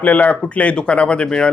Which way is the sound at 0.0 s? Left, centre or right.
Left.